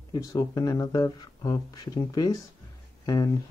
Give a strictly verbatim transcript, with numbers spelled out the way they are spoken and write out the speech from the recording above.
It's open another uh, setting page, and